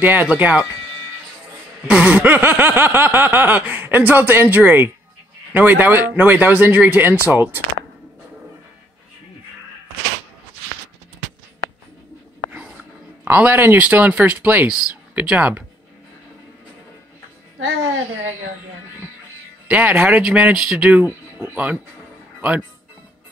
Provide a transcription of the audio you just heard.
Dad, look out. Insult to injury. No, wait, that was injury to insult. All that and you're still in first place. Good job. Ah, there I go again. Dad, how did you manage to do...